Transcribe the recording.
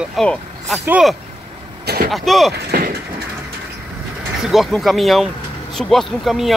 Ó, Arthur! Arthur! Se gosta de um caminhão, se gosta de um caminhão.